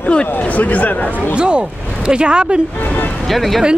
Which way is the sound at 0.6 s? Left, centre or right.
Left.